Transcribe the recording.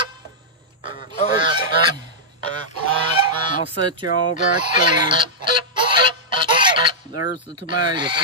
Okay. I'll set y'all right there. There's the tomato.